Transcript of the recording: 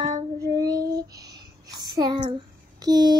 Ki.